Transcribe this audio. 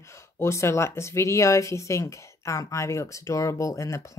Also like this video if you think Ivy looks adorable in the